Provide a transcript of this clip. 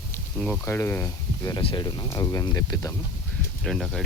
ఇంకొకడు వేరే సైడ్ ఉన్నా, అవి కానీ తెప్పిద్దాము. రెండో కాడి.